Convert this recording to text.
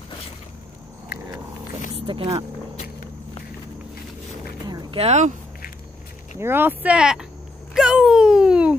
Yeah. It's like sticking up. There we go. You're all set. Go!